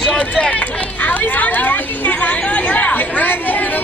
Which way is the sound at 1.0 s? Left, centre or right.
Left.